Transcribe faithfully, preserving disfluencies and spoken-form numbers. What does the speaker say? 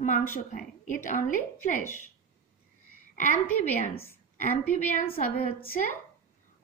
মাংস খায়, eat only flesh. Amphibians, amphibians হবে হচ্ছে।